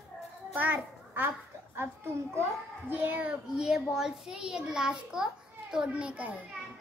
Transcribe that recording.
पार्थ, अब तुमको ये बॉल से ये ग्लास को तोड़ने का है।